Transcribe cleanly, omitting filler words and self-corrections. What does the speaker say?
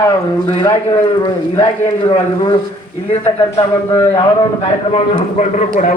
ಒಂದು ಇಲಾಖೆಯಲ್ಲಿರುವಾಗಿರು ಇಲ್ಲಿರ್ತಕ್ಕಂಥ ಒಂದು ಯಾವುದೋ ಒಂದು ಕಾರ್ಯಕ್ರಮವನ್ನು ಹಮ್ಮಿಕೊಂಡ್ರು ಕೂಡ.